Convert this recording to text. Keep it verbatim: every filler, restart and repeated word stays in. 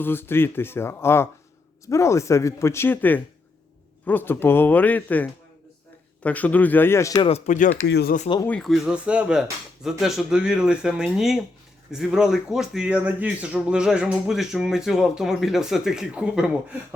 Зустрітися, а збиралися відпочити, просто поговорити. Так що, друзі, а я ще раз подякую за Славуньку і за себе, за те, що довірилися мені, зібрали кошти. І я надіюся, що в ближайшому будущому ми цього автомобіля все-таки купимо.